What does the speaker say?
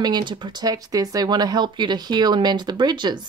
Coming in to protect this. They want to help you to heal and mend the bridges.